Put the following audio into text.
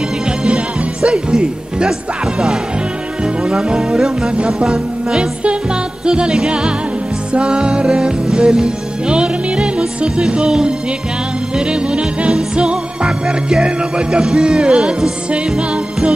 Ti capirà. Senti, testarda! Con l'amore una capanna. Questo è matto da legare. Sarem felici. Dormiremo sotto i ponti e canteremo una canzone. Ma perché non vuoi capire? Ah, tu sei matto.